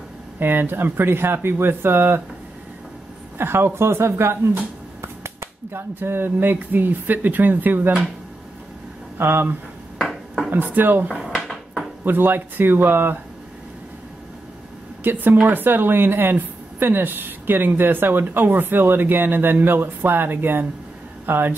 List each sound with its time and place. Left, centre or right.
0.4 s speech: right
3.3 s speech: right
9.2 s speech: right
9.9 s dishes: centre
10.5 s speech: right
11.2 s dishes: centre
12.0 s speech: right
15.0 s speech: right